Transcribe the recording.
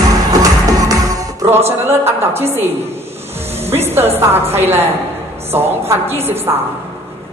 รองชนะเลิศอันดับที่ 4 Mr. Star Thailand 2023.